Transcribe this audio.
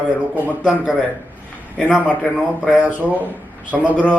આવે, લોકો મતદાન કરે, એના માટેનો પ્રયાસો સમગ્ર.